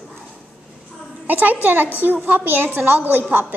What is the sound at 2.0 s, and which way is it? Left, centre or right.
A woman's voice, right.